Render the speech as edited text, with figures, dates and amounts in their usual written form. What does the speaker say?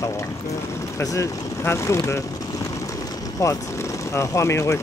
抖啊，可是它录的画面会。